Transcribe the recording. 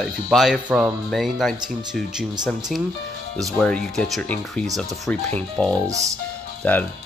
If you buy it from May 19 to June 17, this is where you get your increase of the free paintballs that